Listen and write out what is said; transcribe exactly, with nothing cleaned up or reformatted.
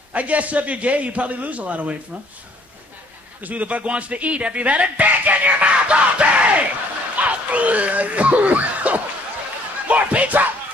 I guess if you're gay, you probably lose a lot of weight from us. Because who the fuck wants to eat after you've had a dick in your mouth all day? More pizza!